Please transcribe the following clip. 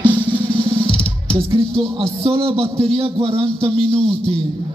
C'è scritto a solo batteria 40 minuti.